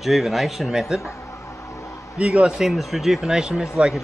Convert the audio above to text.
Rejuvenation method. Have you guys seen this rejuvenation method? Like if